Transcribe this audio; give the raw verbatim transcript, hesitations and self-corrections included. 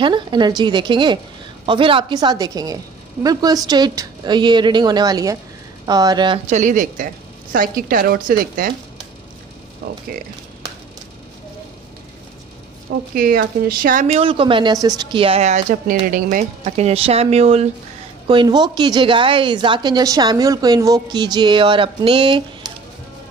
है ना, एनर्जी देखेंगे और फिर आपके साथ देखेंगे। बिल्कुल स्ट्रेट ये रीडिंग होने वाली है। और चलिए देखते हैं, साइकिक टैरोट से देखते हैं। Okay okay, archangel Samuel को मैंने असिस्ट किया है आज अपनी रीडिंग में। आर्कएंजल शैम्यूल को इन्वोक कीजिए गाइस, आर्कएंजल शैम्यूल को इन्वोक कीजिए और अपने।